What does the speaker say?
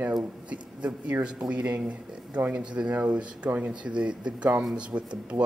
The ears bleeding, going into the nose, going into the gums with the blood.